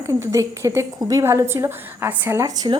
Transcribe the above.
কিন্তু খেতে খুবই ভালো ছিল। আর স্যালাড ছিল।